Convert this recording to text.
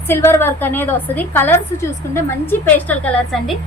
Silver work అనేది వస్తుంది. Colours చూసుకుంటే మంచి పేస్టల్ కలర్స్ అండి.